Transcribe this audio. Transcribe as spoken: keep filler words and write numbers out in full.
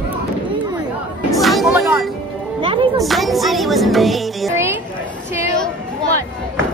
Oh my god. That tastes like Sin City was a maybe. Three, two, one.